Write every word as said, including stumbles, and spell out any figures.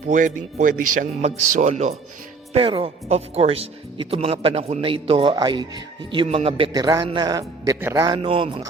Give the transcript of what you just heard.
Pwedeng pwede siyang mag-solo. Pero, of course, itong mga panahon na ito ay yung mga veterana, veterano, mga